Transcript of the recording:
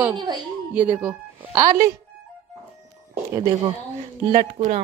ये देखो आली, ये देखो लटकूराम।